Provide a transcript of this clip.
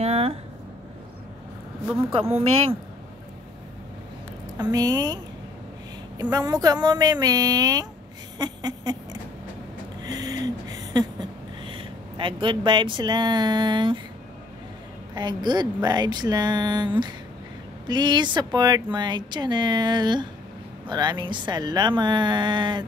Ibang mukha mo, Meng. Aming. Ibang mukha mo, Memeng. Good vibes lang. Good vibes lang. Please support my channel. Maraming salamat.